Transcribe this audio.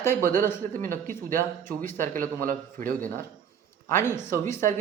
काही बदल असले तर मी नक्कीच उद्या 24 तारखेला तुम्हाला व्हिडिओ देणार आणि 26 तारखे.